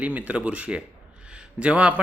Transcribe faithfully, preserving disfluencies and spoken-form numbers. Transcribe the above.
मित्रबुरशी आहे. जेव्हा आपण.